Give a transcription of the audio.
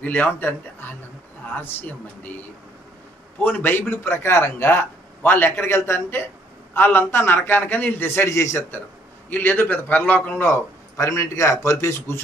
వీళ్ళు ఏమంటారంటే వాళ్ళంతా ఆర్సీఎం అండి. పోని బైబిల్ ప్రకారంగా వాళ్ళు ఎక్కడికి వెళ్తారంటే వాళ్ళంతా నరకానికని వీళ్ళు డిసైడ్ చేసేస్తారు. వీళ్ళు ఏదో పెద్ద పరలోకంలో పర్మనెంట్గా పరుపేసి కూర్చో.